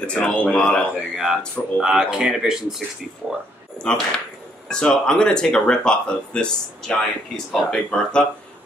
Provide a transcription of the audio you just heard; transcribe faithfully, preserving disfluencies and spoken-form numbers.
It's an old model. Thing, uh, It's for old uh, people. Cannabition sixty-four. Okay. So I'm going to take a rip off of this giant piece called Yeah. Big Bertha.